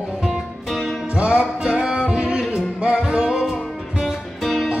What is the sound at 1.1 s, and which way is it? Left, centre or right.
Music, right.